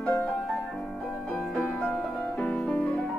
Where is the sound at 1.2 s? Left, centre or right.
Centre.